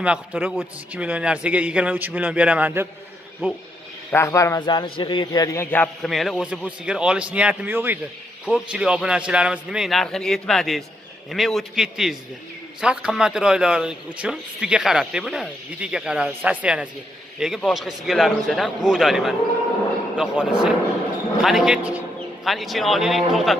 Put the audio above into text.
Nima qilib turib 32 million narsaga 23 million beraman deb bu rahbar mazani jig'iga tegadigan gap qilmanglar. O'zi bu sigir olish niyatim yo'q edi. Ko'pchilik obunachilarimiz nima narxini aytmadingiz, nima o'tib ketdingiz dedi. Sal qimmatroqlar uchun sutiga qarabda buni, vidiga qarab, sostoyanasiga. Lekin boshqa sigirlarimizdan go'dali mana. Xudo xolisi. Qani ketdik. Qani ichini olaylik, to'xtat.